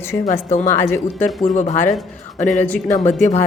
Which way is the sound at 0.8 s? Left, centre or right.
Centre.